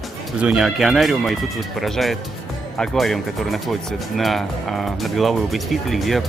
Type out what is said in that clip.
В зоне океанариума, и тут вот поражает аквариум, который находится над головой у посетителей, где